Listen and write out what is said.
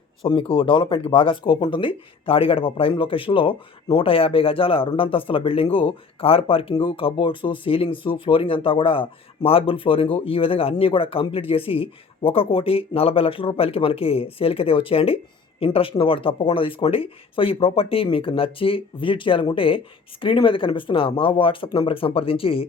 So మీకు డెవలప్మెంట్కి బాగా స్కోప్ ఉంటుంది. తాడిగడప ప్రైమ్ లొకేషన్లో 150 గజాల రెండంతస్తుల building, car parking, cupboards, ceilings, flooring అంతా కూడా మార్బుల్ ఫ్లోరింగు, ఈ విధంగా అన్నీ కూడా కంప్లీట్ చేసి 1,40,00,000 రూపాయలకి మనకి సేల్కి అయితే వచ్చాయండి. ఇంట్రెస్ట్ ఉన్న వాడు తప్పకుండా తీసుకోండి. సో ఈ ప్రాపర్టీ మీకు నచ్చి విజిట్ చేయాలనుకుంటే స్క్రీన్ మీద కనిపిస్తున్న మా వాట్సాప్ నెంబర్కి సంప్రదించి.